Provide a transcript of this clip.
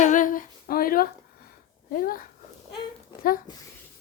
왜? 이리 와. 이리 와. 자.